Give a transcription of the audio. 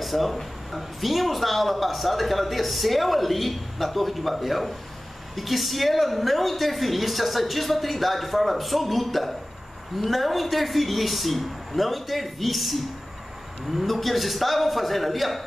Vimos na aula passada que ela desceu ali na Torre de Babel e que se ela não interferisse, a Santíssima Trindade de forma absoluta não interferisse, não intervisse no que eles estavam fazendo ali, a